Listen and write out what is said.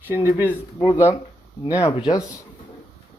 Şimdi biz buradan ne yapacağız?